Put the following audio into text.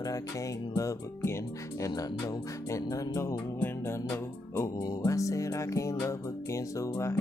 I can't love again. And I know, and I know, and I know. Oh, I said I can't love again, so I.